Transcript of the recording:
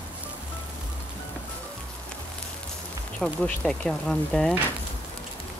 Ça goştekî rind e.